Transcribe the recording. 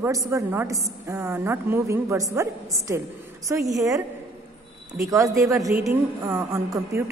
Words were not moving, words were still. So here, because they were reading on computer.